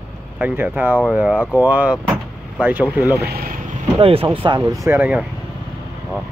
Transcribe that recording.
Thanh thể thao đã có tay chống thủy lực này. Đây là song sàn của xe đây anh em này. Đó.